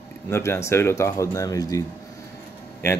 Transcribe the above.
نرجع نسوي له تعهد نامي جديد. يعني.